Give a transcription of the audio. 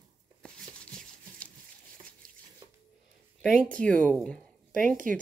Thank you. Thank you.